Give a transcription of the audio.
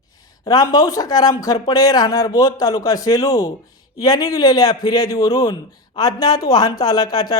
रामभाऊ सखाराम खरपडे, राहणार बोध, तालुका सेलू यांनी दिलेल्या फिर्यादीवरून अज्ञात वाहन चालकाच्या.